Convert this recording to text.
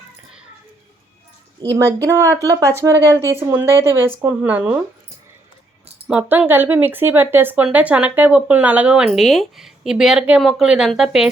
ఈ మగ్గిన వాటిలో పచ్చిమిరకాయలు తీసి ముందైతే వేసుకుంటున్నాను. మొత్తం కలిపి మిక్సీ పెట్టేసుకుంటే శనక్కాయ పప్పులు నలగవండి. ఈ బీరకాయ ముక్కలు ఇదంతా పేస్ట్.